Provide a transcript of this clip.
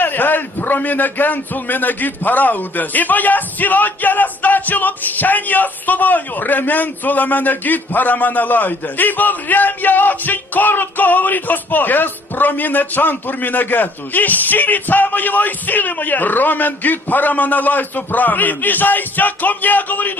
Цель промінегенцул менегіт параудес. Ибо я сегодня назначил общение с тобою. Пременцула менегіт параманалайдес. Ибо время очень коротко, говорит Господь. Гес проміне чантур мінегетуш. Ищи лица моего и силы моей. Ромен гіт параманалайсу прамен. Приближайся ко мне, говорит.